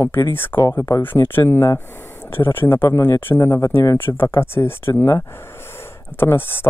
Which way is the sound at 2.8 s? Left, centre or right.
Left.